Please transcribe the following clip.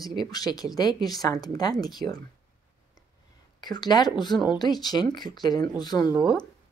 Gibi bu şekilde 1 santimden dikiyorum. Kürkler uzun olduğu için kürklerin uzunluğu.